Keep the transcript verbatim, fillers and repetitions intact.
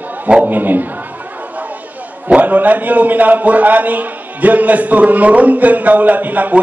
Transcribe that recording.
Mukminin. Wa nunazzilu minal Qur'ani, jeung geus nurunkeun kaula tina.